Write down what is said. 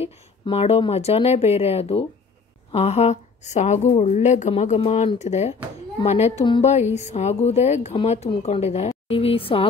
ಮಾಡೋ ಮಜಾನೇ ಬೇರೆ ಅದು. ಆಹಾ, ಸಾಗು ಒಳ್ಳೆ ಘಮ ಘಮ ಅಂತಿದೆ. ಮನೆ ತುಂಬ ಈ ಸಾಗುದೇ ಘಮ ತುಂಬಿಕೊಂಡಿದೆ. ನೀವು ಈ ಸಾಗು.